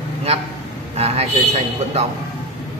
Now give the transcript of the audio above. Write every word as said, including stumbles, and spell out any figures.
Ngắt, à, hai cây xanh vẫn đóng.